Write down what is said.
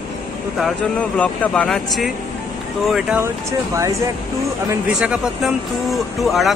তো তার জন্য ব্লগটা বানাচ্ছি। তো এটা হচ্ছে Vizag to Visakhapatnam to.